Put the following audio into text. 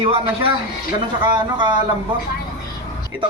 Iwa na siya. Ganun siya ka, ano, kalambot. Ito.